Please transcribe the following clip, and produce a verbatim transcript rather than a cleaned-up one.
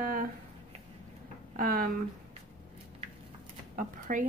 Um, a pray.